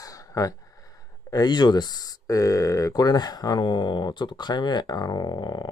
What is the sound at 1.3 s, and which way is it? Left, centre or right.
Speech, left.